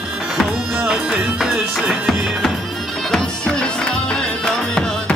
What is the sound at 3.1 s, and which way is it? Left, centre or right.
Music, centre.